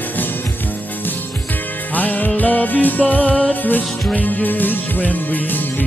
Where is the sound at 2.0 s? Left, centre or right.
Left.